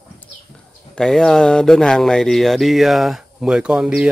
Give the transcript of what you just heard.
Cái đơn hàng này thì đi 10 con đi.